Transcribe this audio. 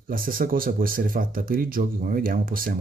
La stessa cosa può essere fatta per i giochi, come vediamo possiamo